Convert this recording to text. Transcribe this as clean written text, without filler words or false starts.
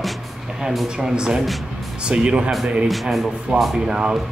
The handle turns in, so you don't have any handle flopping out.